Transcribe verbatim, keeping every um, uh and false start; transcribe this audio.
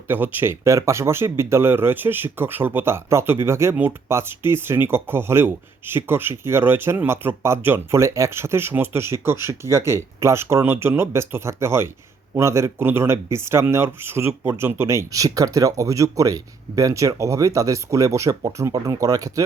হচ্ছে। এর পাশাপাশি বিদ্যালয়ে রয়েছে শিক্ষক স্বল্পতা। প্রাত বিভাগে মোট পাঁচটি শ্রেণীকক্ষ হলেও শিক্ষক শিক্ষিকা রয়েছেন মাত্র পাঁচজন। ফলে একসাথে সমস্ত শিক্ষক শিক্ষিকাকে ক্লাস করানোর জন্য ব্যস্ত থাকতে হয়। ওনাদের কোনো ধরনের বিশ্রাম নেওয়ার সুযোগ পর্যন্ত নেই। শিক্ষার্থীরা অভিযোগ করে, বেঞ্চের অভাবে তাদের স্কুলে বসে পঠন পাঠন করার ক্ষেত্রে।